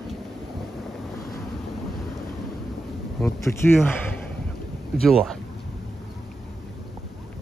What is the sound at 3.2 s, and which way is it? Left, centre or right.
Speech, centre.